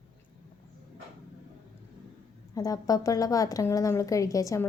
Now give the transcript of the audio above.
അത് അപ്പപ്പമുള്ള പാത്രങ്ങൾ നമ്മൾ കഴുകിയാൽ നമ്മൾ.